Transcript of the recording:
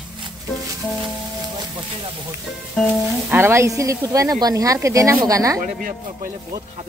अरवा इसीलिए कुटवा ना, बनिहार के देना होगा ना। बड़े भैया पहले बहुत खाते।